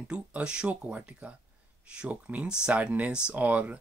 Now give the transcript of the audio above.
Into a Shok Vatika. Shok means sadness or